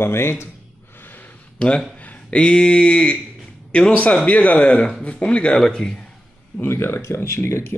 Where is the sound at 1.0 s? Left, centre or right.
Left.